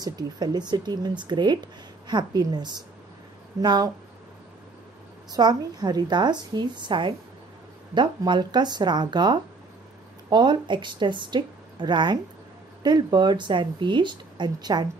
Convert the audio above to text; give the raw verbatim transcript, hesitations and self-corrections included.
Felicity means great happiness. Now, Swami Haridas, he sang the Malkas Raga, all ecstatic rang, till birds and beasts enchanted.